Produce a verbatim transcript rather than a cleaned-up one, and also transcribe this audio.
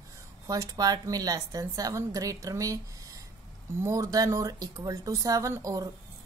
First part में less than seven, greater में more than or equal to seven और।